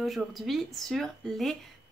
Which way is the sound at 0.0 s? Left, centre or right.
Centre.